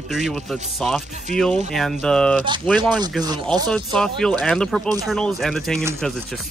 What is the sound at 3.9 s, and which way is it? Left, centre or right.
Speech, centre.